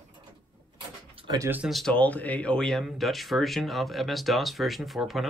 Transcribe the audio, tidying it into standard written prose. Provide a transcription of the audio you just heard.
I just installed a OEM Dutch version of MS-DOS version 4.0.